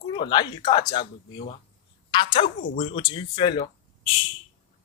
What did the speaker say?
Kúrò láyìíká àti agbègbè wa. Atẹ́gùn òwe ó ti ń fẹ́ lọ.